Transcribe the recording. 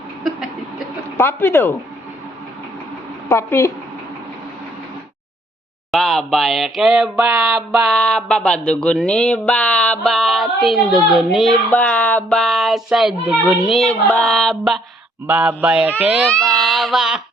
পাপি দাও, পাপি। বাবা একে বাবা, বাবা দুগুনি বাবা, তিন দুগুনি বাবা, চার দুগুনি বাবা, বাবা একে বাবা।